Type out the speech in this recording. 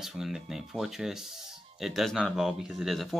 We're going to nickname Forretress. It does not evolve because it is a